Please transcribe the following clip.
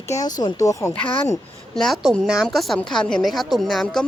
แก้วส่วนตัวของท่าน แล้วตุ่มน้ำก็สำคัญเห็นไหมคะ ตุ่มน้ำก็